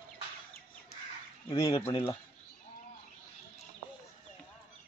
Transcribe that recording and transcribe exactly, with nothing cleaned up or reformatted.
இதையும் கட் பண்ணிடலாம்.